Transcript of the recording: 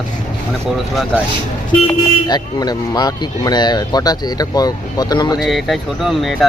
মানে পৌরসভার গায়ে। এক মানে মা কি মানে কটা আছে এটা কত নম্বর? মানে এটাই ছোট মেয়েটা।